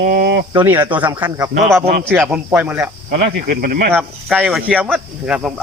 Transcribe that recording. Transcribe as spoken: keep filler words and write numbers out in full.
ตัวนี้แหละตัวสำคัญครับเพราะว่าผมเชื่อผมปล่อยหมดแล้ว กำลังสิขึ้นมันมา ครับไก่ว่าเคลียร์หมดครับผม